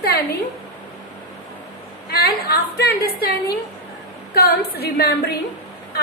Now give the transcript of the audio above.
Understanding, and after understanding comes remembering.